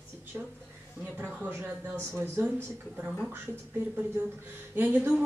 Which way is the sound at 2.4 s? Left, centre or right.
Right.